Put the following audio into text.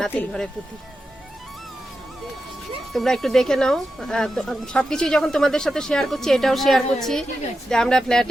নাতির ঘরে পুঁতি। তোমরা একটু দেখে নাও। সবকিছুই যখন তোমাদের সাথে শেয়ার করছি, এটাও শেয়ার করছি যে আমরা ফ্ল্যাটে।